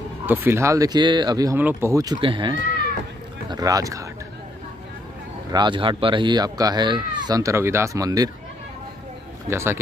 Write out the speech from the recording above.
तो फिलहाल देखिए अभी हम लोग पहुंच चुके हैं राजघाट। राजघाट पर ही आपका है संत रविदास मंदिर, जैसा कि।